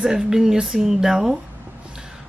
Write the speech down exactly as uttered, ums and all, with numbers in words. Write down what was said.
I've been using Dell.